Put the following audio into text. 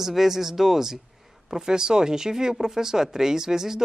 vezes 12. Professor, a gente viu, professor, é 3 vezes